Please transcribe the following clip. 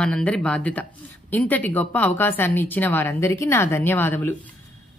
మనందరి బాధ్యత. ఇంతటి గొప్ప అవకాశాన్ని ఇచ్చిన వారందరికీ నా ధన్యవాదములు.